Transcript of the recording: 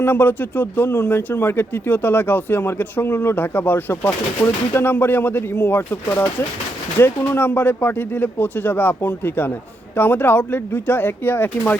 Number হচ্ছে 14 নূর mansion market, তৃতীয় তলা, গাউসিয়া মার্কেট সংলগ্ন, ঢাকা 1205। ফোনে দুইটা নাম্বারই আমাদের ইমো হোয়াটসঅ্যাপ করা আছে, যে কোনো নাম্বারে পাঠিয়ে দিলে পৌঁছে যাবে আপন ঠিকানায়। তো আমাদের আউটলেট দুইটা একই একই।